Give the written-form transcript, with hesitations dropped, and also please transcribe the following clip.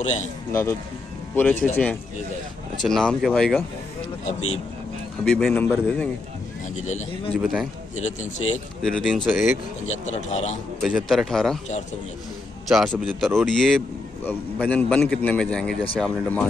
पूरे हैं। ना तो पूरे 6-6 हैं। जी सर। अच्छा, नाम क्या भाई का? हबीब। हबीब भाई नंबर दे देंगे? हाँ जी, ले लें। जी बताएं। 0301 0301 7518 7518 475। 475। और ये भजन बन कितने में जाएंगे जैसे आपने डिमांड?